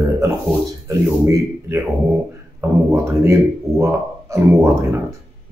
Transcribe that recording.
القوت اليومي لعموم المواطنين والمواطنات.